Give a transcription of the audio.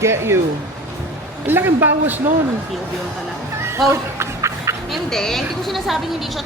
Get you. Ang laking bawas nun. POV talaga. Oh. Hindi ko sinasabing hindi siya.